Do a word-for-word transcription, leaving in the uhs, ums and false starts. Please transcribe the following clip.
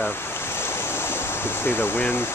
You can see the wind.